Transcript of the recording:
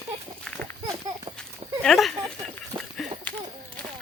എടാ.